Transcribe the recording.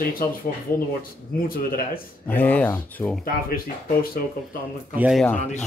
Er iets anders voor gevonden wordt, moeten we eruit. Ah, ja, zo. Daarvoor is die poster ook op de andere kant van die.